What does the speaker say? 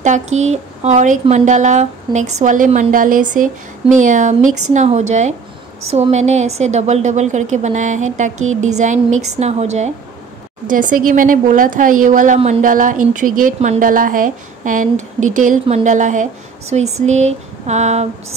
ताकि और एक मंडाला नेक्स्ट वाले मंडाले से मिक्स ना हो जाए। सो मैंने ऐसे डबल डबल करके बनाया है ताकि डिज़ाइन मिक्स ना हो जाए। जैसे कि मैंने बोला था, ये वाला mandala intricate mandala है and detailed mandala है। सो इसलिए।